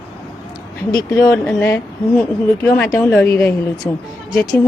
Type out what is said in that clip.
દીકરીઓ અને હું દીકરીઓ માટે હું લડી રહેલું છું, જેથી હું.